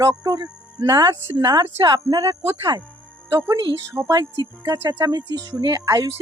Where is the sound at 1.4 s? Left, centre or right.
Right.